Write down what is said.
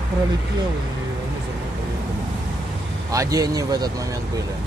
Пролетел, и они за мной поехали. А где они в этот момент были?